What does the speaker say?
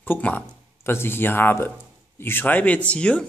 Guck mal, was ich hier habe. Ich schreibe jetzt hier.